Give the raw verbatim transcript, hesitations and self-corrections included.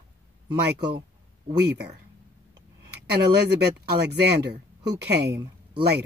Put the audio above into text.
Michael Weaver, and Elizabeth Alexander, who came later.